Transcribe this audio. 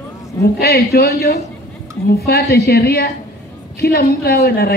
Mkae chonjo, mfate sheria, kila mtu awe na.